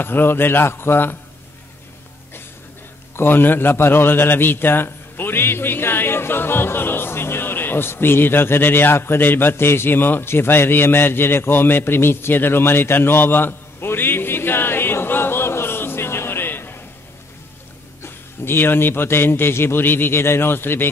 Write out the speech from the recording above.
Sacro dell'acqua con la parola della vita. Purifica il tuo popolo, Signore. O Spirito che delle acque del battesimo ci fai riemergere come primizie dell'umanità nuova. Purifica il tuo popolo, Signore. Dio Onnipotente ci purifichi dai nostri peccati.